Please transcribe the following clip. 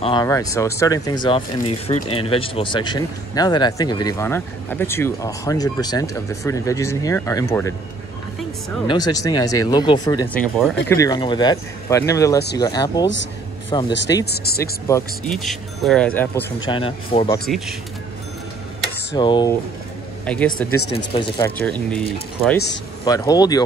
All right, so starting things off in the fruit and vegetable section. Now that I think of it, Ivana, I bet you 100% of the fruit and veggies in here are imported. I think so. No such thing as a local fruit in Singapore. I could be wrong about that, but nevertheless, you got apples from the States, $6 each, whereas apples from China, $4 each. So I guess the distance plays a factor in the price, but hold your